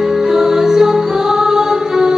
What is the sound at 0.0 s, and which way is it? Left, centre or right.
Music, centre.